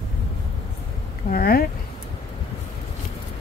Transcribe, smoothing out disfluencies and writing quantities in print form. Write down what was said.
All right.